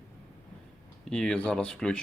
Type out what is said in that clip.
І зараз включимо.